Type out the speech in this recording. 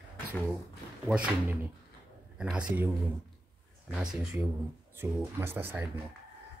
So washroom no ni, ɛna ha sɛ yɛ room, ɛna ha sɛ nso yɛ room. So master side no.